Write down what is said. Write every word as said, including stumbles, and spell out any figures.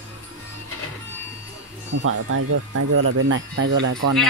Không phải là Tiger, Tiger là bên này, Tiger là con.